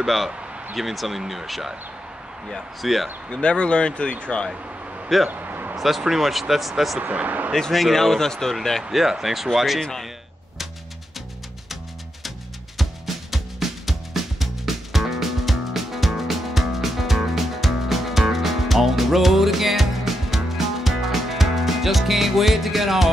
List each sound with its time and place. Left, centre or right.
0.0 s speech: centre
2.8 s speech: centre
3.3 s speech: centre
5.3 s a sound: right
5.8 s speech: centre
7.0 s speech: right
7.7 s speech: centre
8.9 s speech: centre
12.7 s music: centre